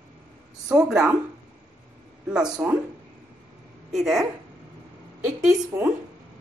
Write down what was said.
100 ग्राम लहसुन, इधर 1 टीस्पून।